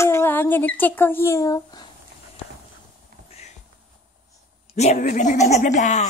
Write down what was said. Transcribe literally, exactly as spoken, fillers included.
I'm gonna tickle you.